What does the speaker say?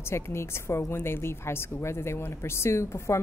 Techniques for when they leave high school, whether they want to pursue performing.